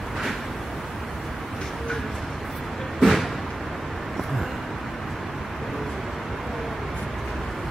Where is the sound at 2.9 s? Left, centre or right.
Centre.